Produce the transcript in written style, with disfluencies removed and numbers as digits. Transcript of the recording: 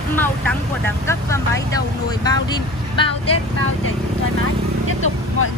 Màu trắng của đẳng cấp và máy đầu nồi bao rim, bao test, bao chạy thoải mái. Tiếp tục mọi.